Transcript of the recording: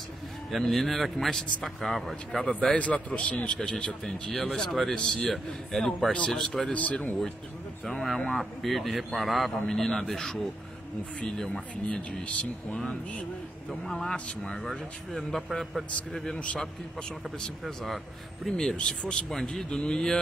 E a menina era a que mais se destacava. De cada 10 latrocínios que a gente atendia, ela esclarecia. Ela e o parceiro esclareceram 8. Então é uma perda irreparável. A menina deixou um filho, uma filhinha de 5 anos. Então uma lástima. Agora a gente vê, não dá para descrever, não sabe o que passou na cabeça do empresário. Primeiro, se fosse bandido, não ia.